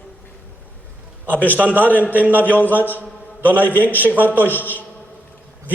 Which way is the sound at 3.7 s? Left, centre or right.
Left.